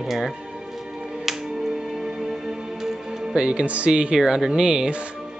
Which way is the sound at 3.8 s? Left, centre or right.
Right.